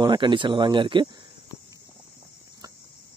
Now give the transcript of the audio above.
கண்டிஷனில் தாங்க இருக்குது.